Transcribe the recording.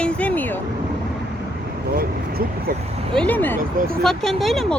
Benzemiyor. Daha çok ufak. Öyle mi? Biraz daha Ufakken böyle mi?